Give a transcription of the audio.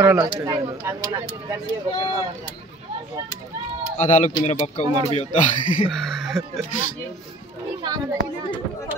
आधा लोग तो मेरा बाप का उम्र भी होता है।